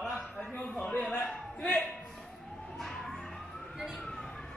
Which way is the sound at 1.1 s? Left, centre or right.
Centre.